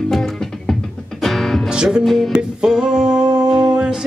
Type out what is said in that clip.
It's driven me before.